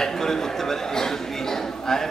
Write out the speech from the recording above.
করে করতে পারেন। It could be I.